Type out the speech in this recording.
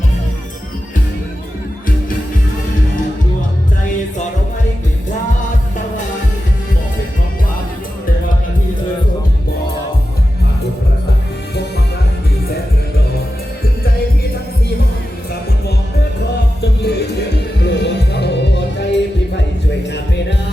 ดวงใจสอดเอาไว้กลิ่นทานตะวันบอกเป็นของขวัญในวันที่เธอสมบอกผ่านอุปสรรคพบความรักที่แสนเรืองรองถึงใจพี่ทั้งสี่ห้องสมุนมองเนื้อทองจนลืมโปรดเข้าใจพี่ไปช่วยงานไม่ได้